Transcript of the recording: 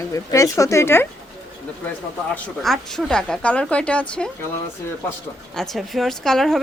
Price কত এটার? এটা প্রাইস মাত্র 800 টাকা। 800 টাকা। কালার কয়টা আছে? কালার আছে 5টা। আচ্ছা ভিউয়ার্স, কালার হবে।